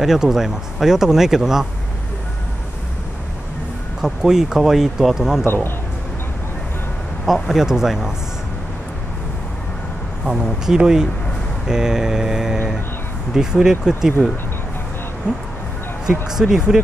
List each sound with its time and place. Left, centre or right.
0.0 s speech: centre
4.0 s speech: centre
5.4 s speech: left
7.2 s speech: centre
10.6 s speech: centre
16.3 s speech: centre